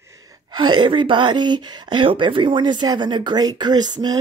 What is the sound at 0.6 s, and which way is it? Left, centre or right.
A woman's voice, right.